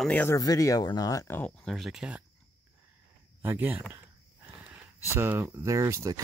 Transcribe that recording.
On the other video or not. Oh, there's a cat. Again. So there's the